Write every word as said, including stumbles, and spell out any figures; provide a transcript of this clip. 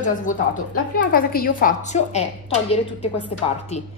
Già svuotato. La prima cosa che io faccio è togliere tutte queste parti.